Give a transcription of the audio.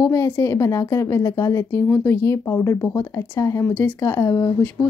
वो मैं ऐसे बनाकर लगा लेती हूँ। तो ये पाउडर बहुत अच्छा है, मुझे इसका खुशबू।